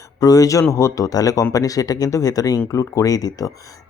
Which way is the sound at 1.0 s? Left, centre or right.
Left.